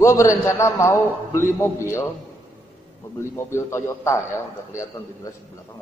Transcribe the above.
Gue berencana mau beli mobil Toyota ya, udah kelihatan tuh jelas di belakang.